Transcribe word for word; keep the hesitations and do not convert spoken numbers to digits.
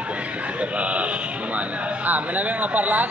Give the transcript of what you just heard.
Che si terrà domani. Ah, me ne avevano parlato.